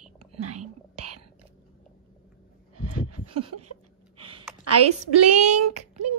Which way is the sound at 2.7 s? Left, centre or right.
Right.